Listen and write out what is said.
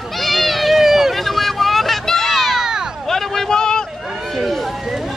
When do we want it? Now! What do we want?